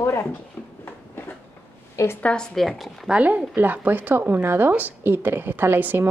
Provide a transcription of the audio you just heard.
Por aquí. Estas de aquí, ¿vale? Las he puesto 1, 2 y 3. Esta la hicimos.